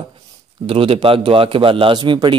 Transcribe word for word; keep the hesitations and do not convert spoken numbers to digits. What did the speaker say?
दरूद पाक दुआ के बाद लाजमी पढ़ी।